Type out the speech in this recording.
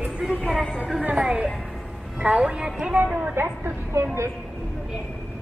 設備から外側へ顔や手などを出すと危険です。